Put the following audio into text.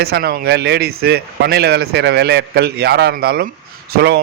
வயசானவங்க, லேடிஸு, பண்ணையில் வேலை செய்கிற வேலையாட்கள் யாராக இருந்தாலும் சுலபமாக.